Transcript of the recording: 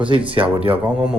ခွဲစိတ်ဆရာဝန်တယောက်ကောင်းကောင်းမွန်